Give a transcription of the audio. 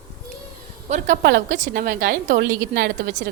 ஒரு கப் அளவுக்கு சின்ன வெங்காயம் தோல் நீக்கிட்டு நான் எடுத்து வச்சுருக்கேன்.